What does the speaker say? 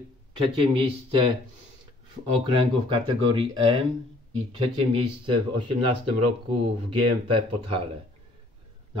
Trzecie miejsce w okręgu w kategorii M i trzecie miejsce w 18 roku w GMP Podhale.